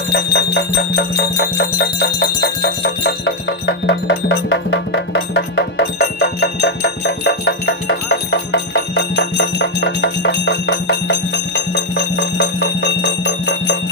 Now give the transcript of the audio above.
(no speech)